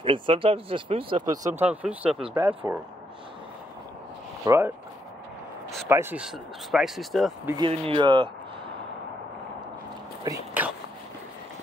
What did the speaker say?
And sometimes it's just food stuff, but sometimes food stuff is bad for them. Right? Spicy stuff be giving you, ready, go.